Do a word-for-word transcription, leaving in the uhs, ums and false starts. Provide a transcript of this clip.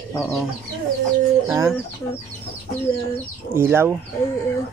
Oo. Ha? Ilaw?